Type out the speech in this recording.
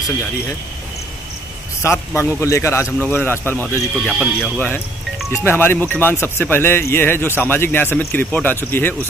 जारी है। 7 मांगों को लेकर आज हम लोगों ने राज्यपाल महोदय जी को ज्ञापन दिया हुआ है। इसमें हमारी मुख्य मांग सबसे पहले ये है, जो सामाजिक न्याय समिति की रिपोर्ट आ चुकी है उस।